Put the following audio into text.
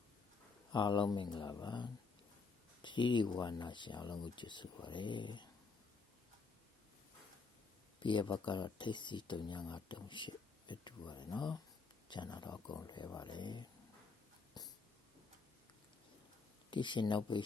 အားလုံးမင်္ဂလာပါ။သတိဝါနာရှင်အားလုံးကိုကြိုဆိုပါရစေ။ပြရဘကတော့ထိတ်စီ3538ပဲတူပါတယ်နော်။ကျန်တာတော့အကုန်လွဲပါတယ်။တိရှင်နောက်ပိ